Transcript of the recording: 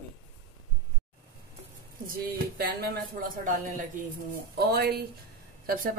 जी pan में मैं थोड़ा सा डालने लगी हूँ ऑयल। सबसे।